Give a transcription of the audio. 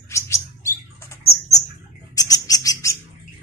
(no speech)